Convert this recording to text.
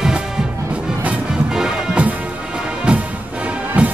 (no speech)